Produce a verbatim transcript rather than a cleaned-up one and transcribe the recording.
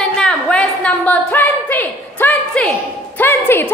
Nam, where's number twenty? twenty, twenty.